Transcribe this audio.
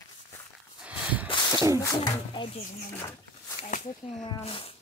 Looking at the edges and I'm like looking around.